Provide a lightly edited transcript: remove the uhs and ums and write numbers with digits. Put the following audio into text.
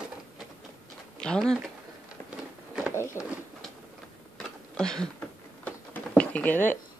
Hold on. Okay. Can you get it?